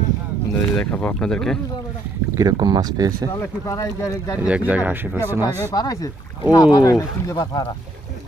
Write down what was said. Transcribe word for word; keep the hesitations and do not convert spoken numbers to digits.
বন্ধুরা, দেখাবো আপনাদেরকে কিরকম মাছ পেয়েছে। এই এক জায়গায় হাসি পড়ছে মাছ। ও।